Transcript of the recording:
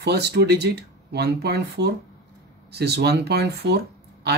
First two digit 1.4, this is 1.4.